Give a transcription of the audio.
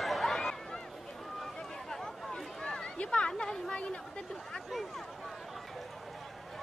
Yo panah ni mari nak berteduh aku.